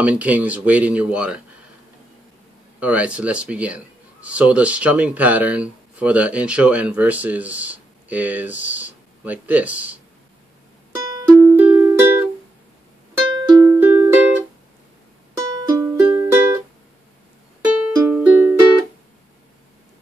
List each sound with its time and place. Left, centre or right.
0.0 s speech: centre
2.8 s speech: centre
11.0 s music: centre
15.4 s music: centre
18.1 s music: centre